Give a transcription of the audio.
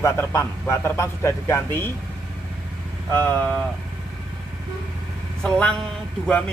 Water pump sudah diganti. Selang 2